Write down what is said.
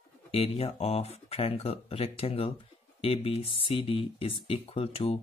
Area of triangle rectangle ABCD is equal to